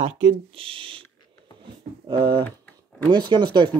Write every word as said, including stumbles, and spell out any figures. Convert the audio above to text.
Package. Uh, I'm just gonna start from.